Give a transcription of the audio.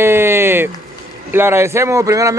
Le agradecemos primeramente.